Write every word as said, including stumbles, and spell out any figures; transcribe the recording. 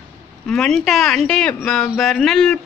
మంట అంటే బర్నల్.